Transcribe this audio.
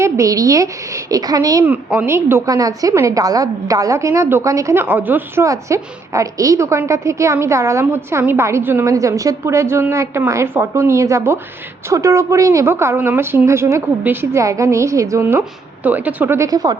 বেরিয়ে এখানে অনেক দোকান আছে, মানে ডালা ডালা কেনার দোকান এখানে অজস্র আছে। আর এই দোকানটা থেকে আমি দাঁড়ালাম হচ্ছে আমি বাড়ির জন্য, মানে জামশেদপুরের জন্য একটা মায়ের ফটো নিয়ে যাব। ছোটোর ওপরেই নেব, কারণ আমার সিংহাসনে খুব বেশি জায়গা নেই সেই জন্য। তো একটা ছোটো দেখে ফটো।